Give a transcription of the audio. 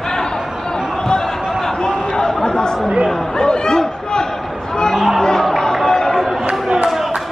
Hadi aslanım ya. Vur.